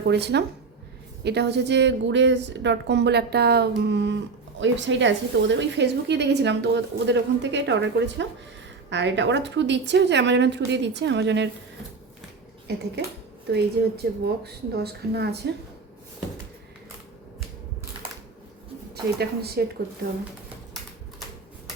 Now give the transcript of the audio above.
করেছিলাম। এটা হচ্ছে যে gurez.com বলে একটা ওয়েবসাইট আছে, তো ওদের ওই ফেসবুকেই দেখেছিলাম, তো ওদের ওখান থেকে এটা অর্ডার করেছিলাম। আর এটা ওরা থ্রু দিচ্ছে, হচ্ছে অ্যামাজনের থ্রু দিয়ে দিচ্ছে, অ্যামাজনের এ থেকে। তো এই যে হচ্ছে বক্স, 10খানা আছে। আচ্ছা, এটা এখন সেট করতে হবে।